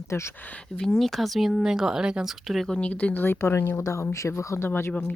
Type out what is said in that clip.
Też winnika zmiennego Elegans, którego nigdy do tej pory nie udało mi się wyhodować, bo mi